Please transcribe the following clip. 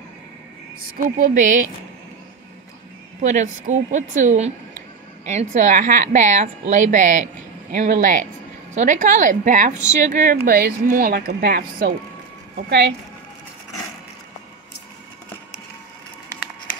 Scoop a bit. Put a scoop or two into a hot bath, lay back, and relax. So they call it bath sugar, but it's more like a bath soap, okay?